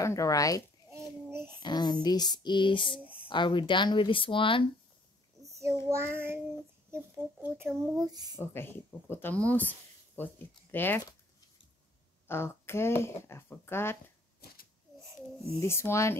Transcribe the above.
On the right. And this is, are we done with this one? The one hippopotamus. Okay, hippopotamus. Put it there. Okay, I forgot. This one.